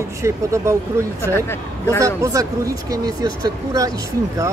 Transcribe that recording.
Dzisiaj podobał króliczek. Poza króliczkiem jest jeszcze kura i świnka.